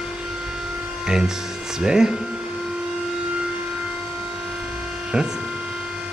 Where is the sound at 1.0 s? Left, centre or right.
Centre.